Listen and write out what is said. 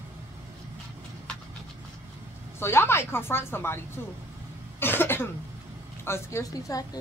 So y'all might confront somebody too. A scarcity tactic.